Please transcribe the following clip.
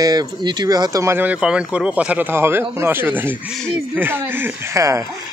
ইউটিউবে হয়তো মাঝে মাঝে কমেন্ট করবো, কথা টথা হবে, কোনো অসুবিধা নেই। Please do comment. হ্যাঁ।